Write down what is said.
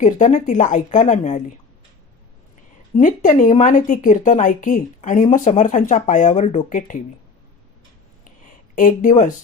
कीर्तने तिला ऐकायला मिळाली. नित्य नियमाने ती कीर्तन ऐकी आणि मग समर्थांच्या पायावर डोके ठेवी. एक दिवस.